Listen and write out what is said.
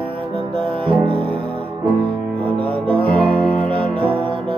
La la la la la la la.